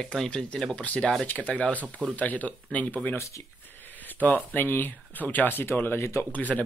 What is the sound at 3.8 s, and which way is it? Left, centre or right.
Speech, left.